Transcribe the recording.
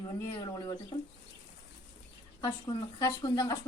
Niye öyle oluyor dedim. Kaç günden kaç.